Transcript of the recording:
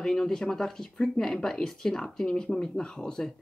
Und ich habe mir gedacht, ich pflück mir ein paar Ästchen ab, die nehme ich mal mit nach Hause.